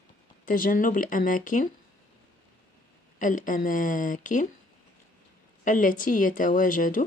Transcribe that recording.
تجنب الأماكن التي يتواجد.